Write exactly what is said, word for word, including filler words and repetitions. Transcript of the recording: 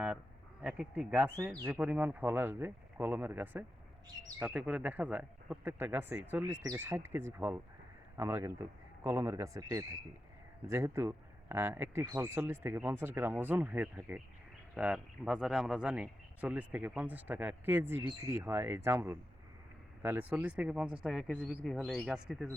আর এক একটি গাছে যে পরিমাণ ফল আসবে কলমের গাছে, তাতে করে দেখা যায় প্রত্যেকটা গাছেই চল্লিশ থেকে ষাট কেজি ফল আমরা কিন্তু কলমের গাছে পেয়ে থাকি। যেহেতু একটি ফল চল্লিশ থেকে পঞ্চাশ গ্রাম ওজন হয়ে থাকে, তার বাজারে আমরা জানি চল্লিশ থেকে পঞ্চাশ টাকা কেজি বিক্রি হয় এই জামরুল। তাহলে চল্লিশ থেকে পঞ্চাশ টাকা কেজি বিক্রি হলে এই গাছটিতে।